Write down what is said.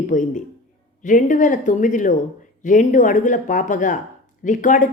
పోయింది. 2009లో 2 అడుగుల పాపగా రికార్డు.